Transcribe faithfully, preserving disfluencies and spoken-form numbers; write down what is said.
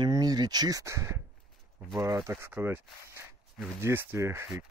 Мире чист в, так сказать, в действиях и